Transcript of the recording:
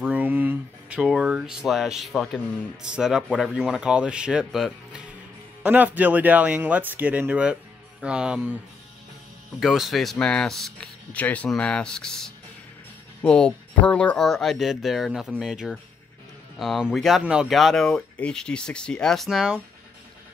Room tour slash fucking setup, whatever you want to call this shit, but enough dilly-dallying, let's get into it. Ghostface mask, Jason masks, little perler art I did there, nothing major. We got an Elgato HD60S now.